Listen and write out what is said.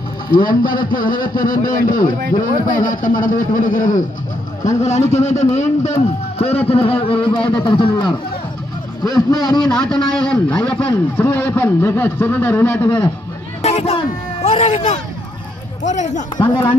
80க்கு 72 என்று விறுவிறுப்பாக ஆட்டம் நடந்துவிட்டுக் கொண்டிருக்கிறது. தங்கள் அணிக்கு வேண்டும் மீண்டும் சூரத்தவர்கள் ஒரு பாயிண்டை தடுத்துள்ளார். விஷ்ணு அணியின் ஆட்ட நாயகன் ஐயப்பன், ஸ்ரீ ஐயப்பன் மிக சிறந்த விளையாட்டு வீரர். தங்கள் அணி.